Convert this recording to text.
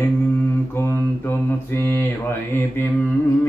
In kuntum fi raibin.